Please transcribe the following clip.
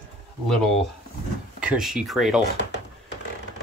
Little cushy cradle.